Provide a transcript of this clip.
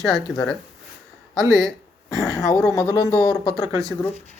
ಹಾಕಿದ್ದಾರೆ. ಅಲ್ಲಿ ಅವರು ಮೊದಲೊಂದು ಅವರು ಪತ್ರ ಕಳಿಸಿದರು.